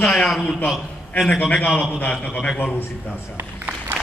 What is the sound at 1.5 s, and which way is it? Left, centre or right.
Speech, centre.